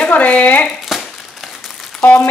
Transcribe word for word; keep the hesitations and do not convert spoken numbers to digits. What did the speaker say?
കുറേ ഹോം.